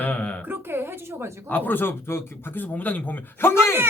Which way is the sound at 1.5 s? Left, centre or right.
Left.